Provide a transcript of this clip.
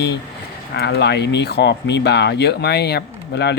ไหล่มีขอบมีบ่าเยอะไหมครับเวลา